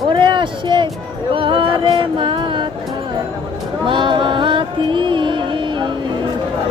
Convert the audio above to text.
ওরে আসে করে মাথা মাতি।